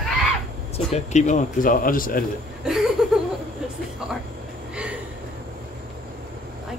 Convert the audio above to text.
It's okay. Keep going, because I'll just edit it. This is hard. I